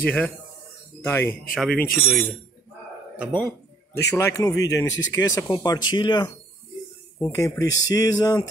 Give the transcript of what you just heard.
De ré. Tá aí, chave 22. Tá bom? Deixa o like no vídeo aí, não se esqueça, compartilha com quem precisa.